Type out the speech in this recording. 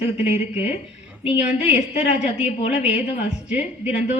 புத்தகத்தில் இருக்கு. நீங்கள் வந்து எஸ்தர் ராஜாத்தியை போல வேதம் வாசிச்சு தினந்தோறும்.